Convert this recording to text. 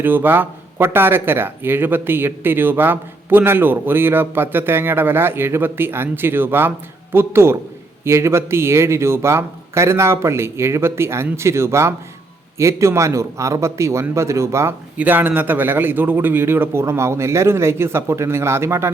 രൂപ. കൊട്ടാരക്കര 78 രൂപ. പുനലൂർ 1 കിലോ പച്ചത്തേങ്ങയുടെ വില 75 രൂപ. പുത്തൂർ 77 രൂപ. കരുനാഗപ്പള്ളി 75 രൂപ. ഏറ്റുമാനൂർ 69 രൂപ. ഇതാണ് ഇന്നത്തെ വിലകൾ. ഇതോടുകൂടി വീഡിയോയുടെ പൂർണ്ണമാകുന്നു. എല്ലാവരും ഒന്ന് ലൈക്ക് ചെയ്ത് സപ്പോർട്ട് ചെയ്യണം. നിങ്ങൾ ആദ്യമായിട്ടാണ്.